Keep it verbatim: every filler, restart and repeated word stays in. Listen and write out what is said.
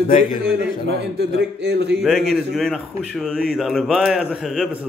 בעגין, אונטערדריקט ערליכע אידן. בעגין איז געווען א חשוב'ער איד, הלוואי אזעלכע רעבעס.